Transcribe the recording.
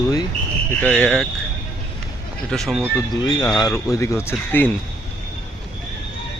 2, এটা 1, এটা সম্ভবত 2, আর ওইদিকে হচ্ছে 3।